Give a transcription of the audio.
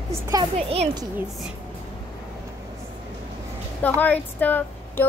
This tablet and keys. The hard stuff.